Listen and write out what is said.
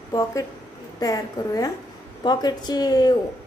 Pocket तयार करूया. पॉकेटची.